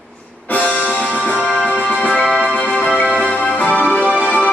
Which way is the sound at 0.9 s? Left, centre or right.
Left.